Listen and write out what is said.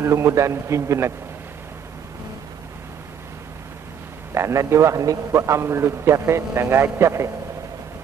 Lu mu daan junj nag, daana di wax ni ku am lu jafe danga jafe.